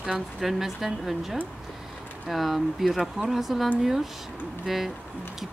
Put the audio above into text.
Dönmezden önce bir rapor hazırlanıyor ve.